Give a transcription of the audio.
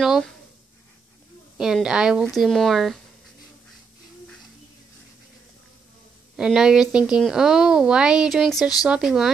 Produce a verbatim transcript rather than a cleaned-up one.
And I will do more. I know you're thinking, oh, why are you doing such sloppy lines?